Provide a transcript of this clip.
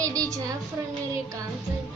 Лично афроамериканцы.